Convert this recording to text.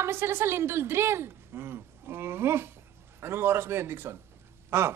Sila sa Lindol Drill. Anong oras ba yun, Dixon? Ah,